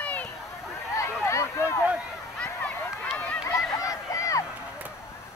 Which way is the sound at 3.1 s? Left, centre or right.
Centre.